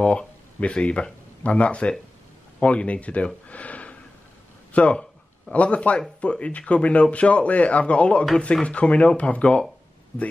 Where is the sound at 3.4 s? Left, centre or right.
Left.